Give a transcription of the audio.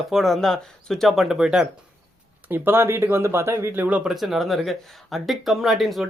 ஃபோனை வந்து சுவிட்ச் ஆஃப் பண்ணிட்டு போயிட்டேன். இப்போதான் வீட்டுக்கு வந்து பார்த்தேன், வீட்டில் இவ்வளோ பிரச்சனை நடந்திருக்கு, அடி கம்நாட்டின்னு சொல்லிட்டு.